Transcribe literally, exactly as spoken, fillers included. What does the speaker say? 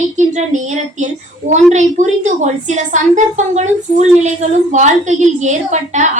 நினைக்கின்ற நேரத்தில் ஒன்றை புரிந்து கொள். சில சந்தர்ப்பங்களும் சூழ்நிலைகளும் வாழ்க்கையில் ஏற்பட்ட.